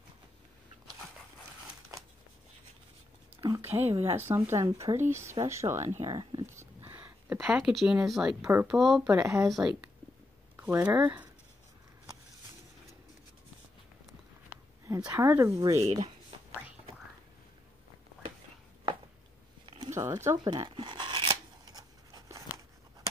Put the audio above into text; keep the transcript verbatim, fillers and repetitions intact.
Okay, we got something pretty special in here. It's, the packaging is like purple, but it has like glitter. And it's hard to read. So let's open it.